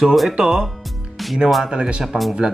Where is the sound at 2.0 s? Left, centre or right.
Centre.